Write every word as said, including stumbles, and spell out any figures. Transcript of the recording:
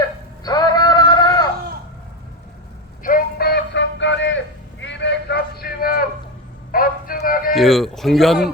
처벌하라! 중복 선관위 이백삼십억 엄중하게 그 황교안.